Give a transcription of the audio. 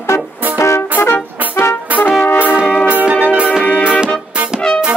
(no speech)